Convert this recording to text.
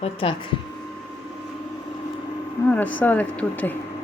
Отак. Ну, розсолик тут.